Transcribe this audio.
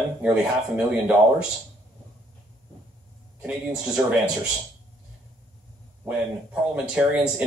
Nearly $500,000. Canadians deserve answers. When parliamentarians